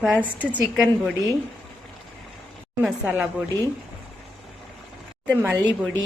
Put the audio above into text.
First chicken பொடி, மசாலா பொடி, மல்லி பொடி.